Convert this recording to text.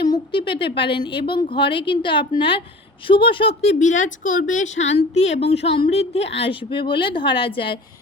মুক্তি পেতে পারেন এবং ঘরে কিন্তু আপনার শুভ শক্তি বিরাজ করবে, শান্তি এবং সমৃদ্ধি আসবে বলে ধরা যায়।